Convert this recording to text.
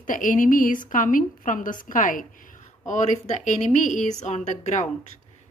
The enemy is coming from the sky or if the enemy is on the ground.